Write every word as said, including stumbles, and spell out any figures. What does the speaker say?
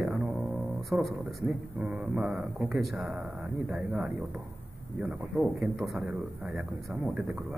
あのそろそろですね、うんまあ、後継者に代替わりをというようなことを検討される役員さんも出てくる。